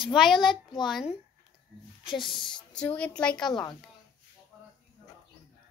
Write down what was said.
Violet one, just do it like a log.